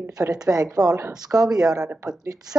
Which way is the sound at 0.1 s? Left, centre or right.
Right.